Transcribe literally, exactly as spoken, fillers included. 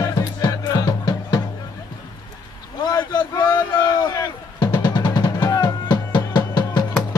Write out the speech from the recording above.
Hai, Dorvelo!